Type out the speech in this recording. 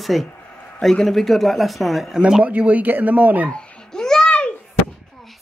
See, are you going to be good like last night? And then what will you get in the morning? Loads!